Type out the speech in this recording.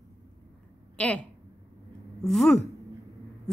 E, V.